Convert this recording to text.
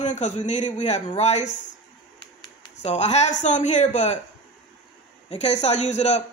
Because we need it. We have rice. So I have some here, but in case I use it up,